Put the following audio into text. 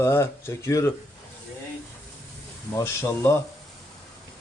Ha, çekiyorum. Maşallah.